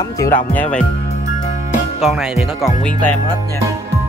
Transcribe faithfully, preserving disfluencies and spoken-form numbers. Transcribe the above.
Triệu đồng nha quý vị. Con này thì nó còn nguyên tem hết nha.